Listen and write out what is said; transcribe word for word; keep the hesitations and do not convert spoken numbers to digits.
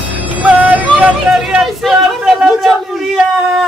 मार के करिया तोड़ देलक रे बुढ़िया।